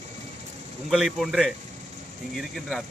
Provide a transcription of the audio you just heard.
உங்களை போன்றே இங்கு இருக்கின்ற.